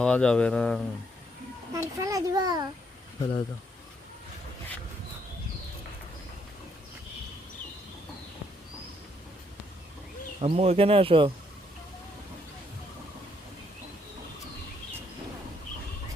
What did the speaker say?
খাওয়া যাবে না। তাহলে ফেলে দিব। ফেলে দাও। আম্মু, এখানে আসো।